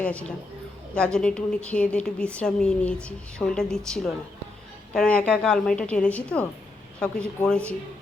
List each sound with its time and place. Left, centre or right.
0.0 s a woman's voice: centre